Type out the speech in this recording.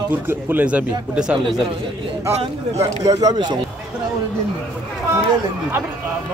Pour les habits, pour descendre les habits. Ah, les habits sont.